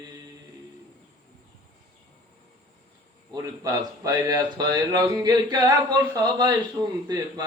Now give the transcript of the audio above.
ওরে পাঁচ পায়রা ছয় রঙের কাপড় সবাই শুনতে।